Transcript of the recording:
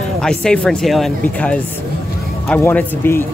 I say Frontierland because I want it to be